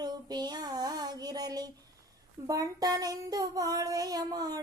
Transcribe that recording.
ರೂಪಿಯಾಗಿರಲಿ. ಬಂಟನೆಂದು ಬಾಳ್ವೆಯ.